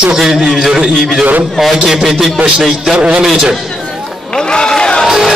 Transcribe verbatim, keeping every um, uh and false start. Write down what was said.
Çok iyi biliyorum, iyi biliyorum. A K P tek başına iktidar olamayacak.